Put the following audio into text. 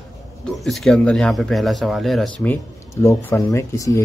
तो इसके अंदर यहाँ पे पहला सवाल है, रस्मी लोक फ़न में किसी।